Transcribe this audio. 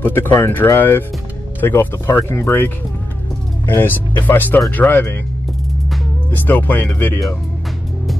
Put the car in drive, take off the parking brake, and if I start driving, it's still playing the video.